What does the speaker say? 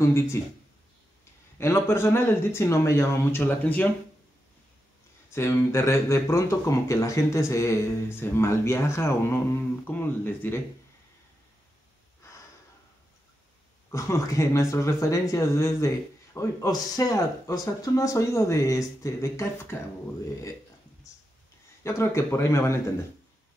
Un Ditzy. En lo personal, el Ditzy no me llama mucho la atención. De pronto como que la gente se malviaja o no, ¿cómo les diré? Como que nuestras referencias es de, o sea, tú no has oído de Kafka o de... Yo creo que por ahí me van a entender.